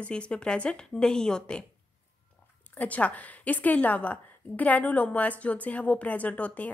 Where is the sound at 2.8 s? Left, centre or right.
Left.